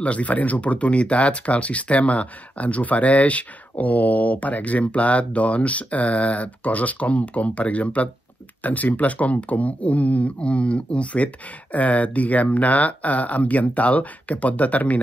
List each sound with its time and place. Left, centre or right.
0.0 s speech: left